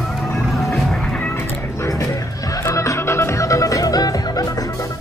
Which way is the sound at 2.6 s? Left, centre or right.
Left.